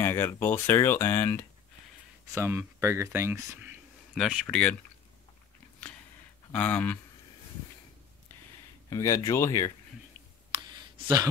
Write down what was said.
I got a bowl of cereal and some burger things. They're actually pretty good. And we got Jewel here. So.